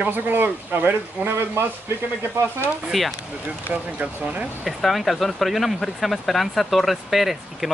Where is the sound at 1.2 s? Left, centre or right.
Right.